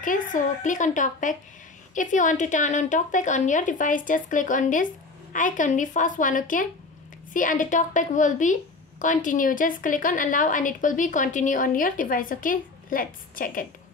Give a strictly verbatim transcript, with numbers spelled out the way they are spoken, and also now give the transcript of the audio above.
Okay, so click on TalkBack. If you want to turn on TalkBack on your device, just click on this icon, the first one. Okay, see, and the TalkBack will be continue. Just click on allow and it will be continue on your device. Okay, let's check it.